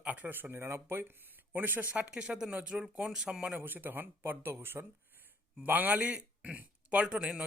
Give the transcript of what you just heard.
1899। 1960 খ্রিস্টাব্দে নজরুল কোন সম্মানে ভূষিত হন? পদ্মভূষণ। বাঙালি পল্টনে।